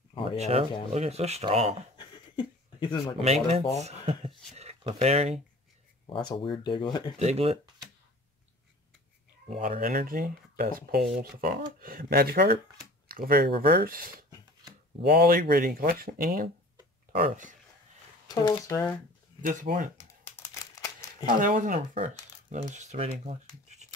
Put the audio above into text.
Oh, yeah, okay. Look, it's so strong. He's in like a Maintenance. Waterfall. Clefairy. Well, that's a weird Diglett. Diglett. Water Energy. Best pull so far. Magikarp. Clefairy Reverse. Wally, Radiant Collection, and Tauros. Tauros rare. Disappointed. Oh, that wasn't a reverse. That was just a Radiant Collection.